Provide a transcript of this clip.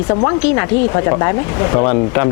สมหวังกี่นาทีพอจำได้ไหม ประมาณ